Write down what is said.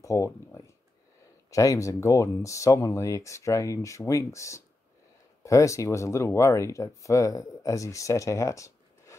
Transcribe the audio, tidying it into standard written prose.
Importantly. James and Gordon solemnly exchanged winks. Percy was a little worried at first as he set out.